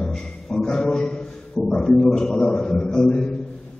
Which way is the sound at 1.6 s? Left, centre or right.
Centre.